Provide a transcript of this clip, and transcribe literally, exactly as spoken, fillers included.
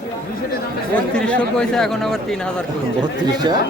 বত্রিশশো কইছে, এখন আবার তিন হাজার। বত্রিশশো।